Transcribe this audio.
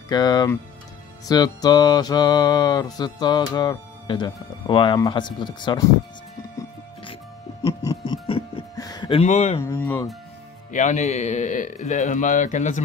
كام؟ 16 16. إيه ده؟ هو يا عم حاسب تكسر. المهم يعني لا، ما كان لازم.